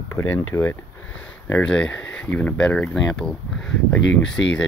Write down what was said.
Put into it. There's even a better example. Like you can see the